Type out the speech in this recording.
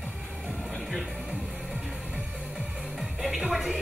Ei vitu.